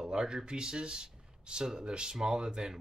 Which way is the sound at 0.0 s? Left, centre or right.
Centre.